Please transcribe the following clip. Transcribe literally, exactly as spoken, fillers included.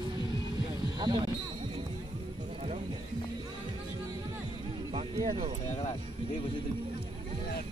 बाकी है।